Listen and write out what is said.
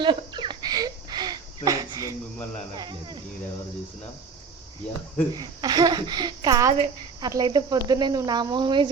Friends, నేను మిమ్మల్ని అనట్లేదు, మీరెవరు చూసినా ఎవరు కాదు, అట్లయితే పొద్దున్నే నువ్వు నా మొహమే.